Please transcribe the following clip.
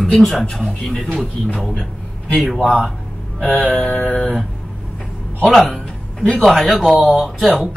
經常重建你都會見到嘅。譬如話可能呢個係一個即係好。